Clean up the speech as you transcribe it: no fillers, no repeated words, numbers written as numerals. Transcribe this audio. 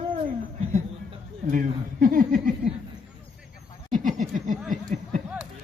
ลืม